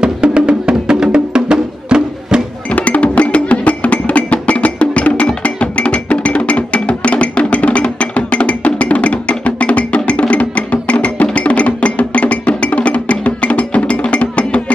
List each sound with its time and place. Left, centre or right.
0.0 s music: right
2.7 s music: left